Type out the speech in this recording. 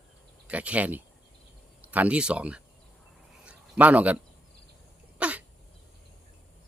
ก็แค่นี้ ฝันที่สองนะ บ่าวหนองก็